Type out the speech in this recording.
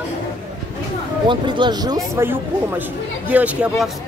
Он предложил свою помощь. Девочки, я была в